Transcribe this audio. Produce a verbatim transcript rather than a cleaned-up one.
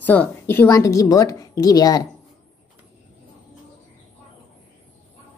So if you want to give vote, give here.